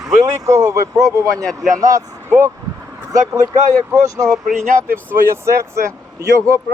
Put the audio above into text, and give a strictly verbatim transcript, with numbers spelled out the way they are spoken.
Великого випробування для нас Бог закликає кожного прийняти в своє серце Його.